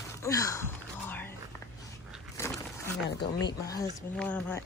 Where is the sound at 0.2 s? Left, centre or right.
Centre.